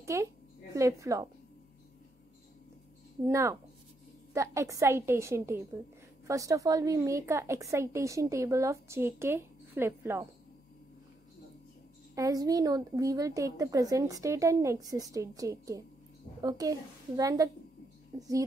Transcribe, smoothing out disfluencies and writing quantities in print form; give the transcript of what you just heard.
JK flip-flop. Now the excitation table. First of all, we make a excitation table of JK flip-flop. As we know, we will take the present state and next state JK. Okay, when the